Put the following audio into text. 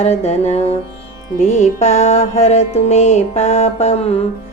दीपा हरतु मे पापं.